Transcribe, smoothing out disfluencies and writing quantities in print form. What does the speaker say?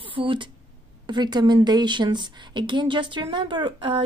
Food recommendations. Again, just remember,